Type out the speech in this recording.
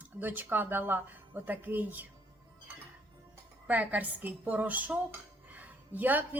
Дочка дала отакий пекарський порошок. Як він